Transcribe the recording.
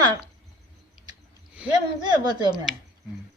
เฮ้ยมึงซื้อบ่เติมเนี่ย